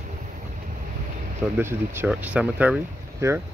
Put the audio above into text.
So this is the church cemetery here.